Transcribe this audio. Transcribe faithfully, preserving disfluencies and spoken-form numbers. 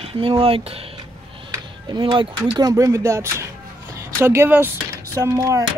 I mean, like, I mean, like, we couldn't bring with that. So give us some more.